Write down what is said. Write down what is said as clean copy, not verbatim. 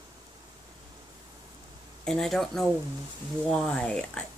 And I don't know why.